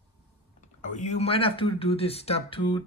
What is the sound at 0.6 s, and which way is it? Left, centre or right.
Speech, centre.